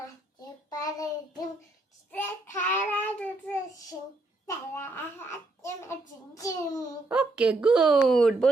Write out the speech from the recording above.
Okay, good.